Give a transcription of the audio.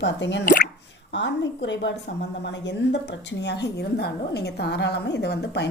பார்த்தீங்கன்னா ஆண்மை குறைபாடு சம்பந்தமான எந்த பிரச்சனையாக இருந்தாலும் நீங்கள் தாராளமாக இதை வந்து